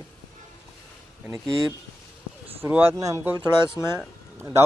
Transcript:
यानी कि शुरुआत में हमको भी थोड़ा इसमें डाउट।